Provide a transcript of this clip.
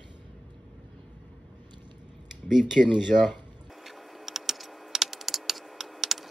Beef kidneys, y'all.